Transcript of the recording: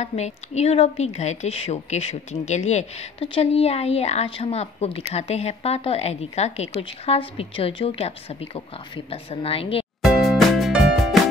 में यूरोप भी गए थे शो के शूटिंग के लिए। तो चलिए आइए आज हम आपको दिखाते हैं पार्थ और एरिका के कुछ खास पिक्चर जो कि आप सभी को काफ़ी पसंद आएंगे।